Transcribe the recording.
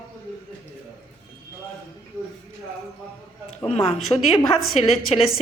ও মাংস দিয়ে ভাত ছেলে।